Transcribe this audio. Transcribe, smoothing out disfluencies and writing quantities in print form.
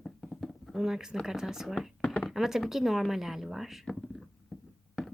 Onun arkasında kartası var. Ama tabii ki normal hali var.